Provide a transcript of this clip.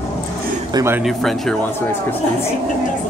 Hey, my new friend here wants Rice Krispies.